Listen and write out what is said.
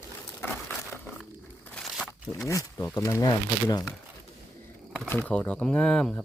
โอ้ดอกกำลังงามครับพี่น้อง เพิ่งเขาดอกงามๆครับ